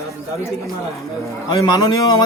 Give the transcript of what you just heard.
আমি মাননীয়।